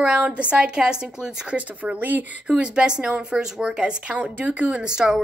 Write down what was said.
Around, the side cast includes Christopher Lee, who is best known for his work as Count Dooku in the Star Wars.